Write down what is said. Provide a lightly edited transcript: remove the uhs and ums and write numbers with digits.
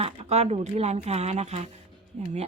ก็ดูที่ร้านค้านะคะ อย่างเนี้ย